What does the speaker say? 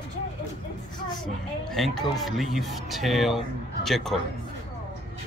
Henkel's leaf tail gecko.